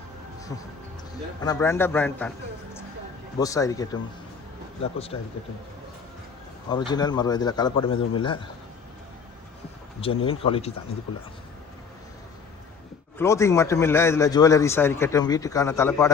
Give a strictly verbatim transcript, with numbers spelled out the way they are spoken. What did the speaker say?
ஆனால் பிராண்டாக பிராண்ட் தான். பொஸ்ஸாக இருக்கட்டும், லக்கோஸ்டாக இருக்கட்டும், ஒரிஜினல் மறு இதில் கலப்படம் எதுவும் இல்லை. ஜென்யூன் குவாலிட்டி தான் இதுக்குள்ளே. க்ளோத்திங் மட்டும் இல்லை, இதில் ஜுவல்லரிஸாக இருக்கட்டும், வீட்டுக்கான தளபாட.